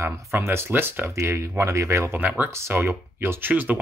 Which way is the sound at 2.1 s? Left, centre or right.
Right.